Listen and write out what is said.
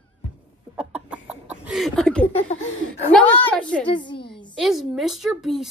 Okay. Another question. Disease. Is Mr. Beast